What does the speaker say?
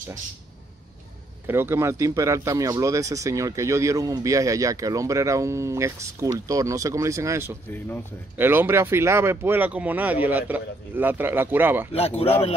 Creo que Martín Peralta me habló de ese señor, que ellos dieron un viaje allá, que el hombre era un escultor, no sé cómo le dicen a eso. Sí, no sé. El hombre afilaba espuela como nadie, la curaba. La curaba.